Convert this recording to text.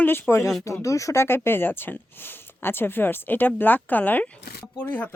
40 পর্যন্ত 200 টাকায় পেয়ে যাচ্ছেন। আচ্ছা ভিউয়ার্স, এটা ব্ল্যাক কালার।